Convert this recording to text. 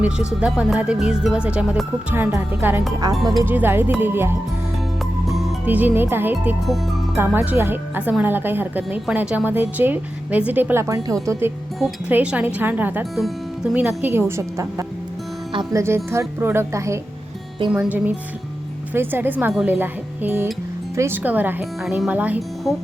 मिरचीसुद्धा 15 ते 20 दिवस याच्यामध्ये खूप छान राहते, कारण की आतमध्ये जी जाळी दिलेली आहे, ती जी नेट आहे ती खूप कामाची आहे असं म्हणायला काही हरकत नाही. पण याच्यामध्ये जे व्हेजिटेबल आपण ठेवतो ते खूप फ्रेश आणि छान राहतात. तुम्ही नक्की घेऊ शकता. आपलं जे थर्ड प्रोडक्ट आहे ते म्हणजे मी फ्रीजसाठीच मागवलेलं आहे. हे फ्रीज कवर आहे आणि मला हे खूप.